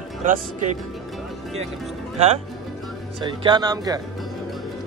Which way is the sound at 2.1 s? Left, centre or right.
Centre.